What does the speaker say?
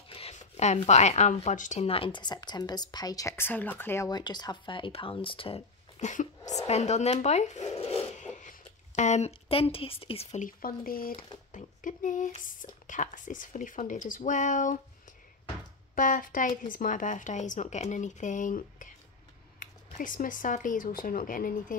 But I am budgeting that into September's paycheck, so luckily I won't just have £30 to spend on them both. Dentist is fully funded, thank goodness. Cats is fully funded as well. Birthday, this is my birthday, he's not getting anything. Christmas, sadly, is also not getting anything.